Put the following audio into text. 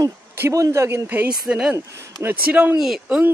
기본적인 베이스는 지렁이 응.